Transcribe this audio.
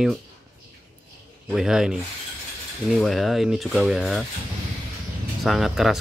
WH ini. Ini WH, ini juga WH. Sangat keras.